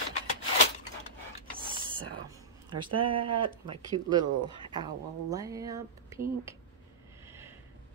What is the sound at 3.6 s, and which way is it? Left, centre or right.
Speech, centre.